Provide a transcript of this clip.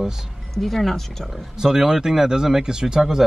These are not street tacos. So the only thing that doesn't make it street tacos